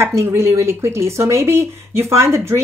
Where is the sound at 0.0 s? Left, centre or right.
Right.